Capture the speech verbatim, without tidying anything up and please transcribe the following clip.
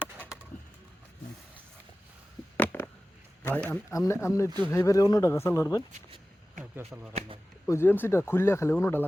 ভাই, আপনি আপনি একটু হেবারে অন্য টাকা চাল ধরবেন। ওই যে এমসিটা খুললে খালি অন্যটা।